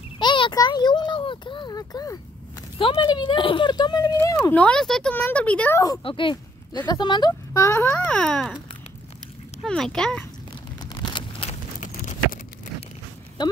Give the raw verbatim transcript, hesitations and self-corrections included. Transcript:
Ey, acá hay uno, acá, acá. Tómale video, amor, tómale video. No, le estoy tomando el video. Ok, ¿le estás tomando? Ajá. Oh my God.